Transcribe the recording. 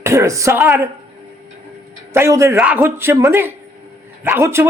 Sir, তাই ওদের রাগ হচ্ছে। মানে রাগ হচ্ছে।